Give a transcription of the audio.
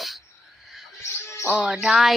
Oh,